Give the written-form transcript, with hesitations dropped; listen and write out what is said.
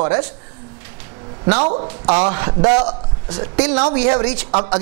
For us. Now, till now we have reached.